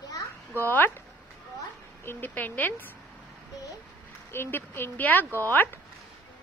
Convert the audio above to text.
Got independence. India got.